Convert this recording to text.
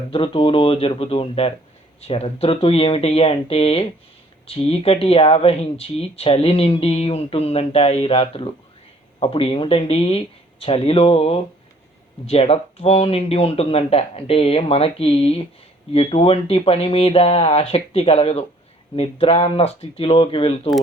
శరదృతువులో జరుపుతూ ఉంటారు. శరదృతువు ఏమిటయ్యా అంటే చీకటి ఆవహించి చలి నిండి ఉంటుందంట ఈ రాత్రులు. అప్పుడు ఏమిటండి, చలిలో జడత్వం నిండి ఉంటుందంట. అంటే మనకి ఎటువంటి పని మీద ఆసక్తి కలగదు, నిద్ర అన్న స్థితిలోకి వెళ్తూ.